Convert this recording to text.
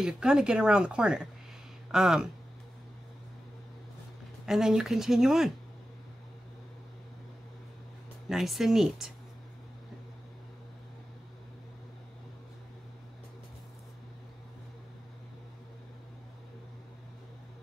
You're going to get around the corner. And then you continue on. Nice and neat.